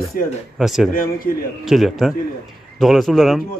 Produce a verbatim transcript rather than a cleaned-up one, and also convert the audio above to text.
Rossiyada. Rossiyada. Прямо kelyapti. Kelyapti. Kelyapti. Xudo xohlasa, ular ham.